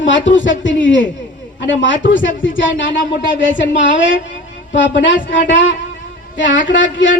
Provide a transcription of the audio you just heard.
માતૃશક્તિની છે અને માતૃશક્તિ ચાહે નાના મોટા વ્યસનમાં આવે તો આ બનાસકાંઠા એ આંકડાકીય.